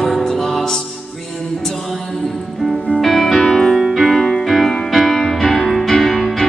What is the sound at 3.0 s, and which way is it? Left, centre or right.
Music, centre.